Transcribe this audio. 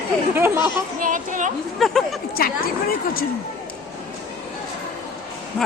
চারটে করে কচুরি।